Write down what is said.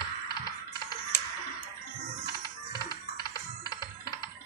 (no speech)